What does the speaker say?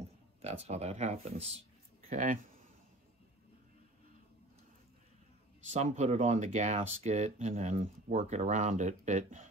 That's how that happens. Okay. Some put it on the gasket and then work it around it, but